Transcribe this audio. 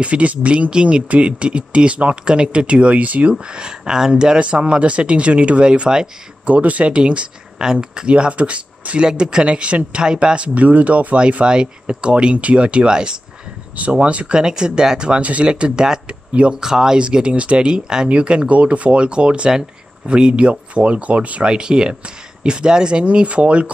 If it is blinking, it is not connected to your ECU. And there are some other settings you need to verify. Go to settings and you have to select the connection type as Bluetooth or Wi-Fi according to your device. So once you connected that, once you selected that, your car is getting steady, and you can go to fault codes and read your fault codes right here. If there is any fault